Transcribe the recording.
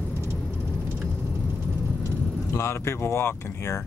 A lot of people walking here.